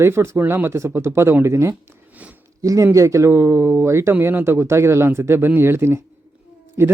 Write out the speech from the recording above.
Dry ಫ್ರೂಟ್ಸ್ಗಳನ್ನ ಮತ್ತು ಸ್ವಲ್ಪ ತುಪ್ಪ ತೊಗೊಂಡಿದ್ದೀನಿ. ಇಲ್ಲಿ ನಿಮಗೆ ಕೆಲವು ಐಟಮ್ ಏನು ಅಂತ ಗೊತ್ತಾಗಿರಲ್ಲ ಅನಿಸುತ್ತೆ, ಬನ್ನಿ ಹೇಳ್ತೀನಿ.